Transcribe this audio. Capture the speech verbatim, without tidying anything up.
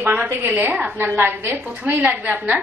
বানাতে গেলে আপনার লাগবে, প্রথমেই লাগবে আপনার।